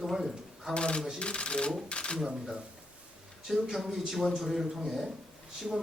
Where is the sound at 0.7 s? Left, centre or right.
Left.